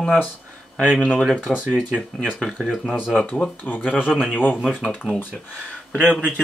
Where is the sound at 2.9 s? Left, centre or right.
Centre.